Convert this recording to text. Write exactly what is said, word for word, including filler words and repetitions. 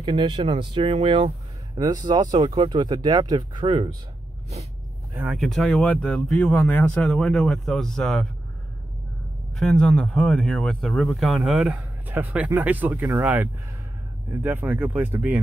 Condition on the steering wheel, and this is also equipped with adaptive cruise. And I can tell you what, the view on the outside of the window with those uh, fins on the hood here with the Rubicon hood, definitely a nice looking ride. And definitely a good place to be in.